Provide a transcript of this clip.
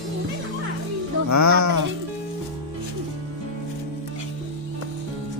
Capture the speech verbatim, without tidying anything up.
Ah.